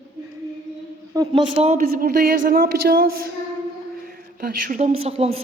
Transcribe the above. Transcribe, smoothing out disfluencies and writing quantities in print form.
Bak Masal bizi burada yerse ne yapacağız? Ben şurada mı saklansam?